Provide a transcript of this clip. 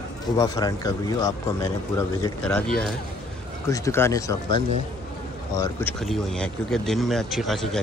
Quba front का view आपको मैंने पूरा विज़िट करा दिया है। कुछ दुकानें इस वक्त बंद हैं और कुछ खुली हुई हैं, क्योंकि दिन में अच्छी खासी।